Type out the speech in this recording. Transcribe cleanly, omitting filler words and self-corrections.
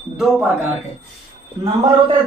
दो प्रकार के नंबर होते हैं।